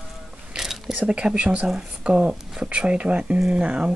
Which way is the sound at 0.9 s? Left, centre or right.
Right.